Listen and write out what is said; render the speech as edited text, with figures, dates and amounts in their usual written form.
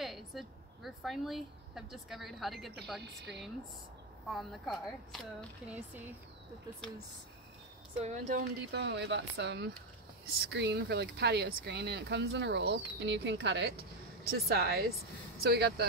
Okay, so we finally have discovered how to get the Bugscreens on the car. So can you see that this is, so we went to Home Depot and we bought some screen for like a patio screen, and it comes in a roll and you can cut it to size. So we got the